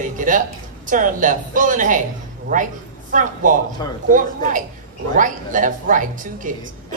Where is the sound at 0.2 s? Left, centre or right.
Right.